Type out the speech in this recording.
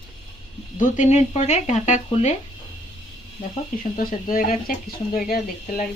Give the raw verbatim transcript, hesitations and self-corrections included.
দু তিন মিনিট পরে ঢাকা খুলে দেখো কি সুন্দর সেদ্ধ হয়ে গেছে, কি সুন্দর এটা দেখতে লাগছে।